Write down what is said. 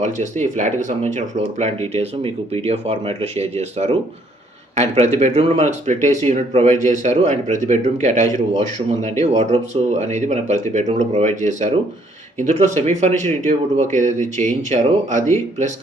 Call చేస్తే ఈ ఫ్లాట్కి సంబంధించిన floor plan details మీకు పీడిఎఫ్ ఫార్మాట్లో షేర్ చేస్తారు. అండ్ ప్రతి బెడ్రూమ్లో మనకు split AC unit provide చేశారు. అండ్ ప్రతి బెడ్రూమ్కి అటాచ్డ్ వాష్రూమ్ ఉందండి. వార్డ్రోబ్స్ అనేది మనకు ప్రతి బెడ్రూమ్లో ప్రొవైడ్ చేశారు. ఇందులో semi furniture interior wood work ఏదైతే చేయించారో అది ప్లస్.